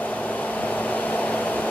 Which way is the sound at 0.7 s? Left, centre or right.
Left.